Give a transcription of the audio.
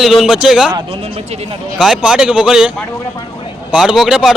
दोन बच्चे आहे का? दोन दोन बच्चे देणार. काय पाट आहे का बोकड आहे? पाट बोकड्या, पाट बोकड्या. पाट बोकड्या, पाट.